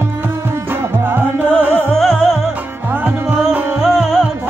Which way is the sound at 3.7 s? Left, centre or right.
Centre.